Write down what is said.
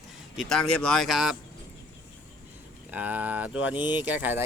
ติดตั้งเรียบร้อยครับ ตัวนี้แก้ไขราย